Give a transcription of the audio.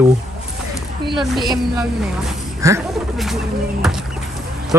นี่รถ BM เราอยู่ไหนวะ ฮะ